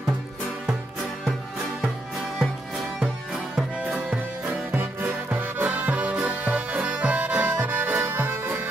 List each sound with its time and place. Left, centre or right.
4.1 s music: right; by 7.2 s centre
7.2 s music: right